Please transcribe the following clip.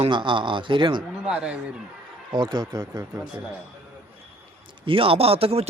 ആ ആ ശരിയാണ്. 3 നാരായ പേരുണ്ട്. Okay okay okay okay okay. ഈ ആ ഭാഗത്തൊക്കെ.